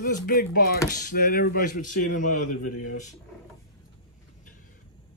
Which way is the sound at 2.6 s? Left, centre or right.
Left.